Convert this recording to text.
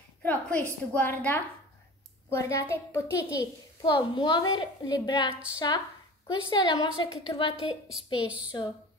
Però questo, guardate, può muovere le braccia. Questa è la mossa che trovate spesso.